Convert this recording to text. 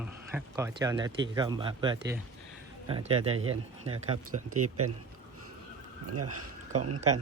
ก็เจ้าหน้าที่เข้ามาเพื่อที่ จะได้เห็นนะครับ ส่วนที่เป็น ของการ